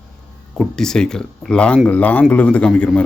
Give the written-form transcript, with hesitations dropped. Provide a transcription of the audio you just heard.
குட்டி சைக்கிள் லாங்கிலிருந்து காமிக்கிற மாதிரி.